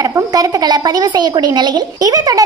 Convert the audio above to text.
தரப்பும் கருத்துக்களை பதிவு செய்யக்கூடிய நிலையில் இது தொடர்பாக.